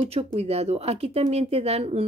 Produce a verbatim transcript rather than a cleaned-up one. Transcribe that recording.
Mucho cuidado. Aquí también te dan un